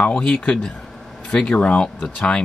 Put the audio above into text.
How he could figure out the time.